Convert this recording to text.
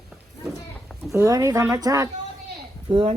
เกลือนี่ธรรมชาติ เกลือ